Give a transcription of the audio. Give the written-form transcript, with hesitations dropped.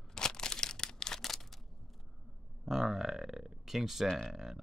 All right, Kingston.